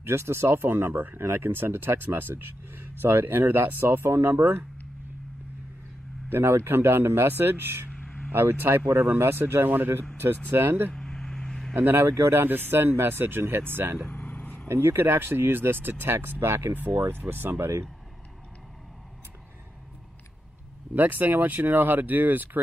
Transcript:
Just a cell phone number, and I can send a text message. So I would enter that cell phone number. Then I would come down to message. I would type whatever message I wanted to send. And then I would go down to send message and hit send. And you could actually use this to text back and forth with somebody. Next thing I want you to know how to do is create